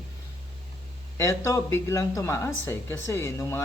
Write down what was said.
Eto, biglang tumaas eh. Kasi nung mga